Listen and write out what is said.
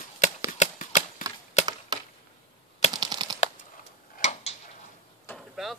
It bounced.